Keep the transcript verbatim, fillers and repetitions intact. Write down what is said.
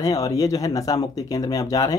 हैं और ये जो है नशा मुक्ति केंद्र में अब जा रहे हैं।